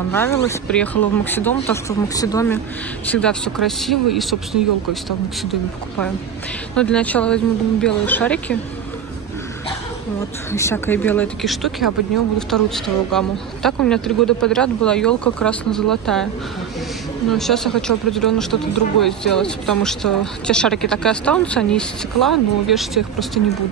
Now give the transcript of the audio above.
Понравилось. Приехала в Максидом, потому что в Максидоме всегда все красиво. И, собственно, елку я всегда в Максидоме покупаю. Но для начала возьму, думаю, белые шарики. Вот, и всякие белые такие штуки, а под нее буду вторую цветовую гамму. Так у меня 3 года подряд была елка красно-золотая. Но сейчас я хочу определенно что-то другое сделать, потому что те шарики так и останутся, они из стекла, но вешать я их просто не буду.